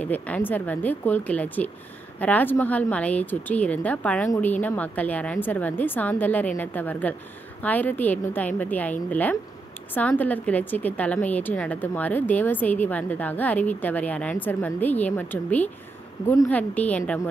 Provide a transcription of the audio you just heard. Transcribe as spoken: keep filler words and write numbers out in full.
எது? ஆன்சர் வந்து கோல் கிளர்ச்சி. ராஜ்மஹால் மலையை சுற்றி இருந்த பழங்குடியின மக்கள் யார்? ஆன்சர் வந்து சாந்தலர் இனத்தவர்கள். ஆயிரத்தி எட்நூற்றி ஐம்பத்தி ஐந்தில் சாந்தலர் கிளர்ச்சிக்கு தலைமையேற்று நடத்துமாறு தேவ செய்தி வந்ததாக அறிவித்தவர் யார்? ஆன்சர் வந்து ஏ மற்றும் பி, குன்ஹண்டி என்ற.